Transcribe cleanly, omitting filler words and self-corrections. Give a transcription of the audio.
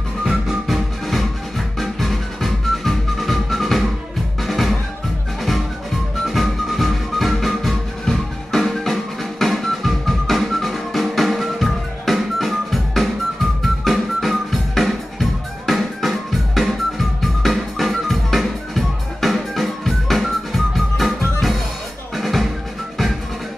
(no speech)